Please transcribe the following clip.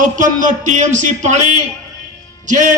54 TMC पाणी जे.